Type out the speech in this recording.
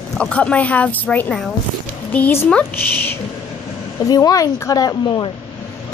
I'll cut my halves right now. These much. If you want, you can cut out more.